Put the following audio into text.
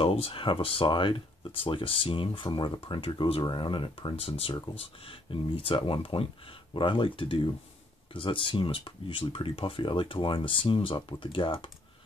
Have a side that's like a seam from where the printer goes around and it prints in circles and meets at one point. What I like to do, because that seam is usually pretty puffy, I like to line the seams up with the gap.